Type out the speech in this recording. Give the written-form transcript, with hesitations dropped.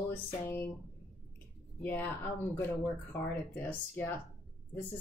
Is saying, yeah, I'm going to work hard at this. Yeah, this is.